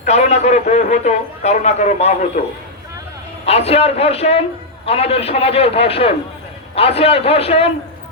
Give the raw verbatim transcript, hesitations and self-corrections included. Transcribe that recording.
কারো না কারো বউ হতো, কারো না কারো মা হতো। আসিয়ার ধর্ষণ আমাদের সমাজের ধর্ষণ, আসিয়ার ধর্ষণ।